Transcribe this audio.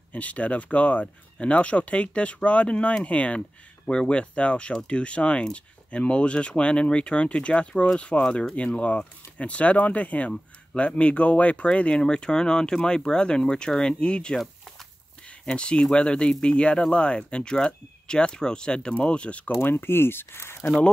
instead of God. And thou shalt take this rod in thine hand, wherewith thou shalt do signs. And Moses went and returned to Jethro his father-in-law, and said unto him, Let me go, I pray thee, and return unto my brethren which are in Egypt, and see whether they be yet alive. And Jethro said to Moses, Go in peace. And the Lord